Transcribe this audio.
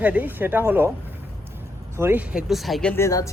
দিই, সেটা হলো, সরি একটু সাইকেল দিয়ে যাচ্ছি।